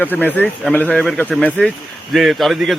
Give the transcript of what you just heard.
কাছে message, MLA সাহেবের কাছে মেসেজ যে চারিদিকে।